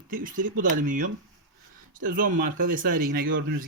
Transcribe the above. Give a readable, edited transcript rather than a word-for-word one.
Üstelik bu da alüminyum. İşte Zon marka vesaire yine gördüğünüz.